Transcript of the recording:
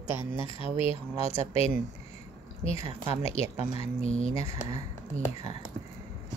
กันนะคะ เวของเราจะเป็น นี่ค่ะ ความละเอียดประมาณนี้นะคะ นี่ค่ะ